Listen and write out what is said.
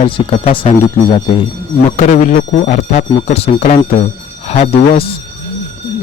कथा सांगितली जाते. मकर विलक्कू अर्थात मकर संक्रांत हा दिवस.